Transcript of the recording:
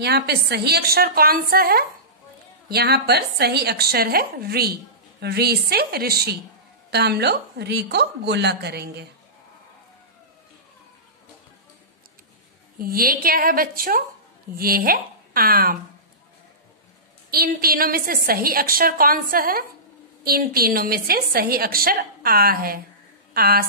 यहाँ पे सही अक्षर कौन सा है? यहाँ पर सही अक्षर है री। री से ऋषि, तो हम लोग री को गोला करेंगे। ये क्या है बच्चों? ये है आम। इन तीनों में से सही अक्षर कौन सा है? इन तीनों में से सही अक्षर आ है। आ।